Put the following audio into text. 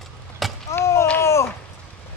Oh!